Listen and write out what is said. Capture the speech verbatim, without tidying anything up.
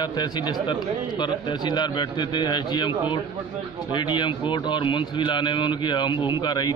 तहसील स्तर पर तहसीलदार बैठते थे, S D M court, A D M court और मुंसफी लाने में उनकी अहम भूमिका रही।